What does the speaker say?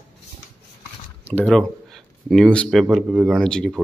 देख रहे हो, न्यूज़पेपर पे भी गणेश जी की फोटो।